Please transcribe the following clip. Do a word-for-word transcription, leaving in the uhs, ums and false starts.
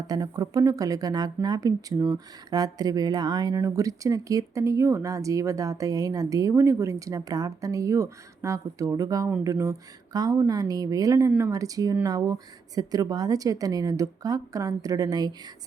తన కృపను కలుగనాజ్ఞాపించును. రాత్రివేళ ఆయనను గురించిన కీర్తనయు నా జీవదాతయైన దేవుని గురించిన ప్రార్థనయు నాకు తోడుగా ఉండును. కావున నీవేల నన్ను మరచియున్నావు? శత్రుబాధ చేత నేను దుఃఖాక్రాంతుడనై.